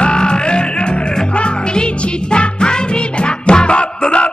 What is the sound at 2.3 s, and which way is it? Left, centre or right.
Music, left.